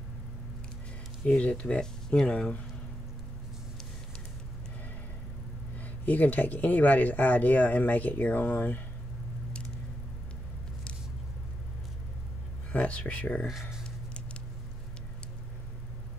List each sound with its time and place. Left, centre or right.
1.2 s speech: left
5.8 s speech: left
12.7 s speech: left
13.5 s speech: centre